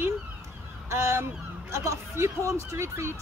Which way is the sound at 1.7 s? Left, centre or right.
Right.